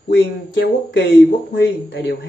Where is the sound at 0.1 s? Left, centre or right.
Left.